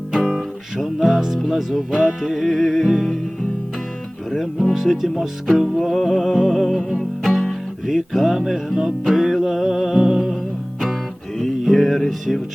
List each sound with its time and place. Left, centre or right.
0.2 s music: centre
4.3 s music: centre
11.3 s music: centre